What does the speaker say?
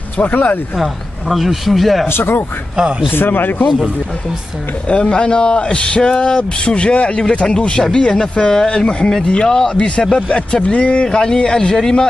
تبارك الله عليك. الرجل الشجاع. نشكروك. السلام عليكم. وعليكم السلام. معنا الشاب الشجاع اللي ولات عنده شعبية هنا في المحمدية بسبب التبليغ عن الجريمة.